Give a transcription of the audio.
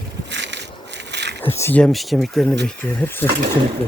Hepsi gelmiş, kemiklerini bekliyor. Hepsi kemikleri.